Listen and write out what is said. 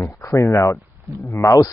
Cleaning out mouse